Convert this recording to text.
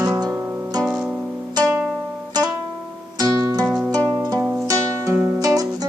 (no speech)